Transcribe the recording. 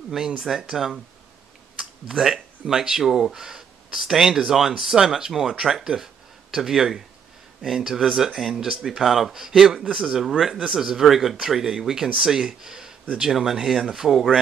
Means that that makes your stand design so much more attractive to view and to visit and just be part of. Here, this is a very good 3D. We can see the gentleman here in the foreground.